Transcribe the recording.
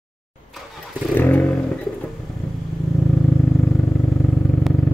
(no speech)